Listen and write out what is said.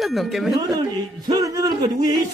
넘게 멘다. 너는 38까지 위에.